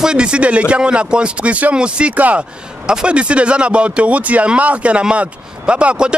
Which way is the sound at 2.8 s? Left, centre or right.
Centre.